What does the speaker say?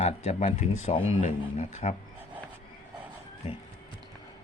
อาจจะมาถึง21นะครับ นี่